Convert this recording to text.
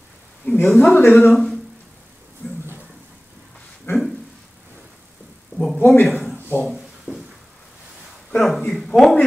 명사도 되거든. 명사. 응? 뭐 봄이라 하나, 봄. 그럼 이 봄이.